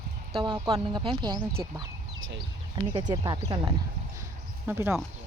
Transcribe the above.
แต่ว่าก้อนหนึ่งก็แพงๆตั้ง7 บาท ใช่ อันนี้ก็7 บาทด้วยกันละนะเนาะพี่น้อง